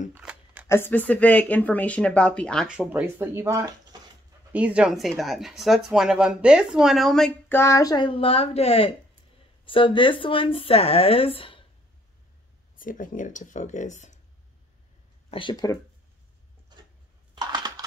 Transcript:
a specific information about the actual bracelet you bought. These don't say that. So that's one of them. This one, oh my gosh, I loved it. So this one says, let's see if I can get it to focus. I should put a,